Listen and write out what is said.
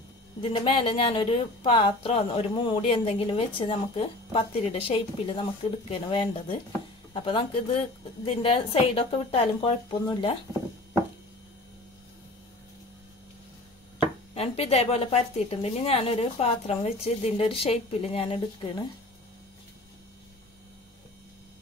ഇതിന്റെ മേലെ ഞാനൊരു പാത്രം, ഒരു മൂടി എന്തെങ്കിലും വെച്ച് നമുക്ക് പത്തിരിയുടെ ഷേപ്പിൽ നമുക്ക് എടുക്കുകയാണ് വേണ്ടത്. അപ്പോൾ നമുക്കിത് ഇതിന്റെ സൈഡൊക്കെ വിട്ടാലും കുഴപ്പമൊന്നുമില്ല. ഞാനിപ്പോൾ ഇതേപോലെ പരത്തിയിട്ടുണ്ട്. ഇനി ഞാനൊരു പാത്രം വെച്ച് ഇതിന്റെ ഒരു ഷേപ്പിൽ ഞാൻ എടുക്കുകയാണ്.